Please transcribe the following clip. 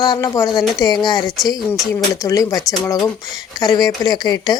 സാധാരണ പോലെ തന്നെ തേങ്ങ അരച്ച് ഇഞ്ചിയും വെളുത്തുള്ളിയും പച്ചമുളകും കറിവേപ്പിലയൊക്കെ ഇട്ട്.